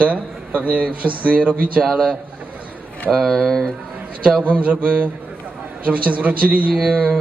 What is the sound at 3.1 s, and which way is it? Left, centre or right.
Speech, centre.